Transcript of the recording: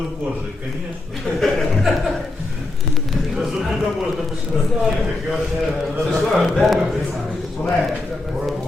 Коржик, конечно. З обіду можна починати. Колеги,